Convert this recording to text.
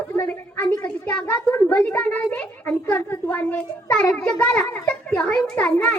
नव्हे, अनेकाच्या त्यागातून, बलिदानाने आणि कर्तृत्वाने साऱ्या जगाला सत्य, अहिंसा, न्याय.